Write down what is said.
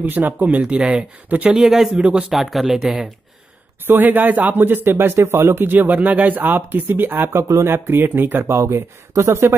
आपको मिलती रहे। तो चलिए गाइस वीडियो को स्टार्ट कर लेते हैं। सो हे गाइस, आप मुझे step by step follow कीजिए, वरना गाइस आप किसी भी ऐप का clone app create नहीं कर पाओगे। तो सबसे पहले